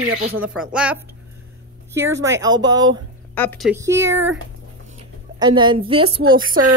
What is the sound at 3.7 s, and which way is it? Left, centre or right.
Speech, centre.